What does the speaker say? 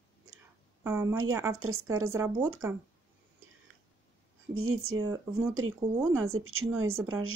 Моя авторская разработка. Видите, внутри кулона запечено